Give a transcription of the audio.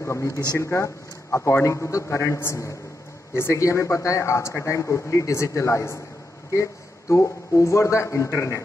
Communication का according to the current scenario. जैसे कि हमें पता है आज का time totally digitalise है, ठीक है। तो over the internet.